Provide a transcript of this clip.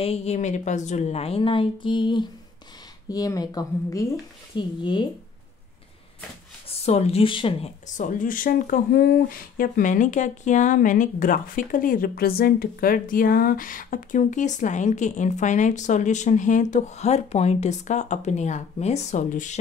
ये मेरे पास जो लाइन आएगी ये मैं कहूँगी कि ये सॉल्यूशन है। सॉल्यूशन कहूँ या मैंने क्या किया, मैंने ग्राफिकली रिप्रेजेंट कर दिया। अब क्योंकि इस लाइन के इनफाइनाइट सॉल्यूशन है तो हर पॉइंट इसका अपने आप में सॉल्यूशन।